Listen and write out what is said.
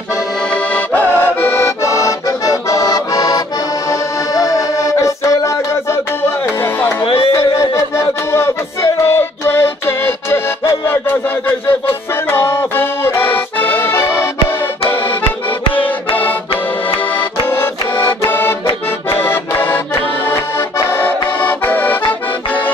E se la casa tua, e se le corna tua fossero 200, nella casa te ci fosse la foresta.